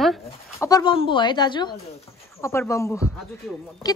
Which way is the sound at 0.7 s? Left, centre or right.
Centre.